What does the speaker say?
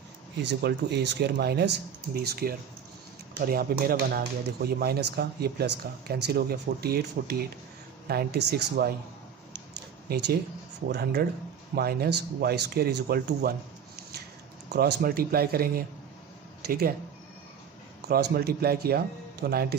Is equal to a square minus b square. और यहाँ पे मेरा 1 आ गया। देखो ये माइनस का ये प्लस का कैंसिल हो गया, 48 48 96y, नीचे 400 minus y square is equal to 1। Cross multiply करेंगे, ठीक है, क्रॉस मल्टीप्लाई किया तो 96।